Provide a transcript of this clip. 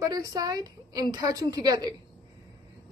Butter side and touch them together.